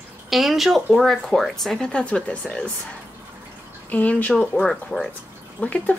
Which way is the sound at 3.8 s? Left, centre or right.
Centre.